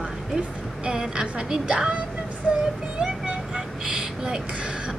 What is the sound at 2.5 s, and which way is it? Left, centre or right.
Child singing, right.